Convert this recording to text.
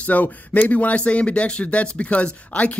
So maybe when I say ambidextrous, that's because I